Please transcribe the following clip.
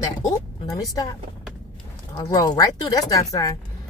That. Ooh, let me stop. I'll roll right through that stop sign.